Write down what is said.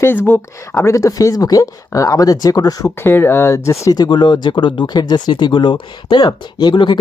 Facebook. আমরা কিন্তু ফেসবুকে আমাদের যে কোনো সুখের যে স্মৃতিগুলো, যে কোনো দুঃখের যে স্মৃতিগুলো, তাই না, এগুলোকে।